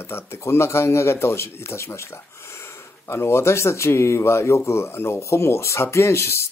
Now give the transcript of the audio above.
たってこんな考え方をいたしました。私たちはよくホモ・サピエンシス。